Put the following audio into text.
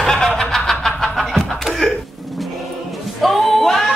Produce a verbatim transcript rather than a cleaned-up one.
Oh!